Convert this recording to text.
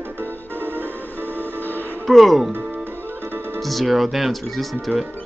Boom! 0 damage, resistant to it.